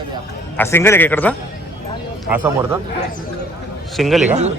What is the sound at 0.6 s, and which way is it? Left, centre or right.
Speech, centre.